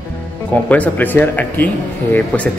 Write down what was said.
Como puedes apreciar aquí, pues se